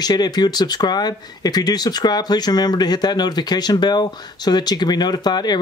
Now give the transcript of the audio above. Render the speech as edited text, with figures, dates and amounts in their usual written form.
Appreciate it if you would subscribe. If you do subscribe, please remember to hit that notification bell so that you can be notified every